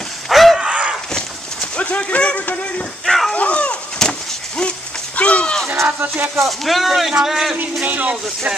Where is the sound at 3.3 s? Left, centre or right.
Left.